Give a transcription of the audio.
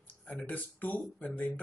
and it is 2 when the